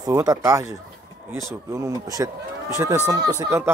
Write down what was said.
Foi ontem à tarde, isso, eu não prestei atenção, pensei que ela